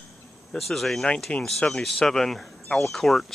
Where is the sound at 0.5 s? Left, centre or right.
Centre.